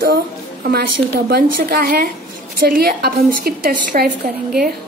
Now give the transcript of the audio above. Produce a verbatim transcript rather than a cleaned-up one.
तो हमारा शूटर बन चुका है। चलिए अब हम इसकी टेस्ट ड्राइव करेंगे।